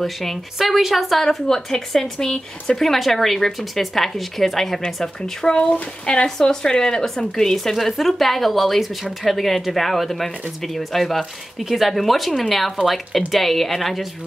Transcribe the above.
Publishing. So we shall start off with what Tex sent me. So pretty much I've already ripped into this package because I have no self-control, and I saw straight away that was some goodies. So I've got this little bag of lollies, which I'm totally going to devour the moment this video is over, because I've been watching them now for like a day and I just